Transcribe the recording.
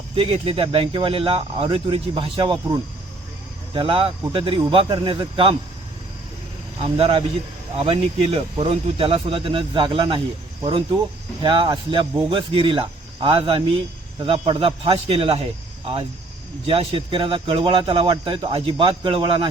हप्ते घेतले त्या बँकेवाल्याला आरेतुरेची भाषा वापरून त्याला कुठंतरी उभा करण्याचं काम आमदार अभिजित आबांनी केलं, परंतु त्याला सुद्धा त्यानं जागला नाही. परंतु ह्या असल्या बोगसगिरीला आज आम्ही त्याचा पडदा फाश केलेला आहे. आज ज्या शेतकऱ्याचा कळवळा त्याला वाटतोय तो अजिबात कळवळा नाही.